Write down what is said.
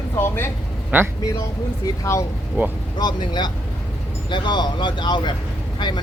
สองเนี่ย นะ มีรองพื้นสีเทา ว้า รอบหนึ่งแล้ว แล้วก็เราจะเอาแบบให้มัน